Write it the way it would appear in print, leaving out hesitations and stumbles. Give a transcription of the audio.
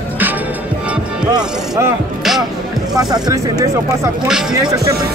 Passa a transcendência, eu passo a consciência, sempre.